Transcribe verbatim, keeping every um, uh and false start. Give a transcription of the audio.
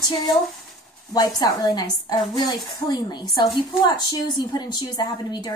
Material wipes out really nice, uh, really cleanly. So if you pull out shoes and you put in shoes that happen to be dirty,